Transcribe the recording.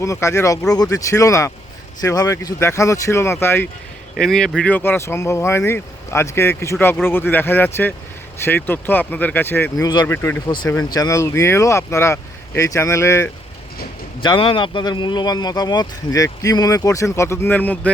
কোনো কাজের অগ্রগতি ছিল না, সেভাবে কিছু দেখানো ছিল না, তাই এ নিয়ে ভিডিও করা সম্ভব হয়নি। আজকে কিছুটা অগ্রগতি দেখা যাচ্ছে, সেই তথ্য আপনাদের কাছে news orbit 24/7 channel নিয়ে এলো। আপনারা এই চ্যানেলে জানান আপনাদের মূল্যবান মতামত, যে কি মনে করছেন কতদিনের মধ্যে।